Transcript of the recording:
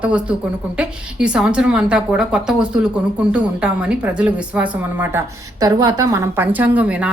వస్తువు కొనుక్కుంటే ఈ సంవత్సరం అంతా కూడా కొత్త వస్తువులు కొనుక్కుంటూ ఉంటామని ప్రజల విశ్వాసం అనమాట. తరువాత మనం పంచాంగం.